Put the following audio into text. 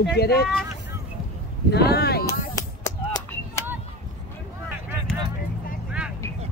Get it? Nice.